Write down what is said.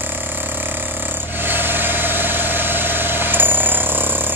(no speech)